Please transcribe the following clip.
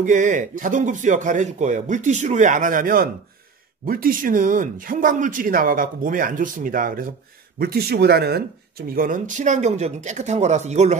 이게 자동급수 역할을 해줄 거예요. 물티슈로 왜 안 하냐면 물티슈는 형광물질이 나와갖고 몸에 안 좋습니다. 그래서 물티슈보다는 좀 이거는 친환경적인 깨끗한 거라서 이걸로.